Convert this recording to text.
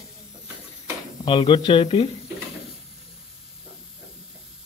All good, Chaiti?